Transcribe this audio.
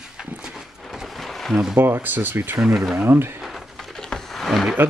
Now the box, as we turn it around, on the other